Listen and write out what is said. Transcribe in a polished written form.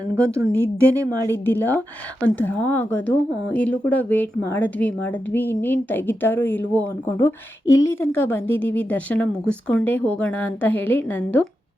ನನಗಂತೂ ನಿದ್ದೆನೇ ಮಾಡಿದ್ದಿಲ್ಲ, ಒಂಥರ ಆಗೋದು. ಇಲ್ಲೂ ಕೂಡ ವೇಟ್ ಮಾಡಿದ್ವಿ ಮಾಡಿದ್ವಿ, ಇನ್ನೇನು ತೆಗಿತಾರೋ ಇಲ್ವೋ ಅಂದ್ಕೊಂಡು ಇಲ್ಲಿ ತನಕ ಬಂದಿದ್ದೀವಿ, ದರ್ಶನ ಮುಗಿಸ್ಕೊಂಡೇ ಹೋಗೋಣ ಅಂತ ಹೇಳಿ ನಂದು.